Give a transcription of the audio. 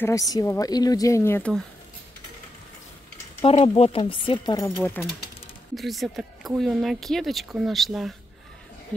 Красивого. И людей нету. По работам, все по работам. Друзья, такую накидочку нашла.